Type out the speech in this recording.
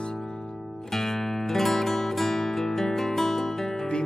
B.